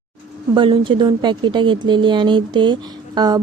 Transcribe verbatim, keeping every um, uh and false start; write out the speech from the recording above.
बलूनचे दोन पॅकेटं घेतलेली आणि ते.